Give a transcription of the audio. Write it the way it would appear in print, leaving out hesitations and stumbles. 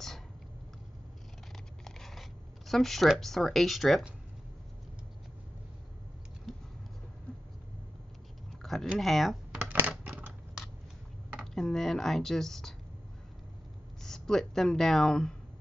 some strips, or a strip. Cut it in half. And then I just split them down.